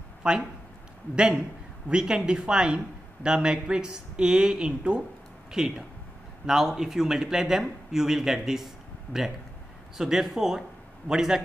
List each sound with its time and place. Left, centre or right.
0.2 s speech: centre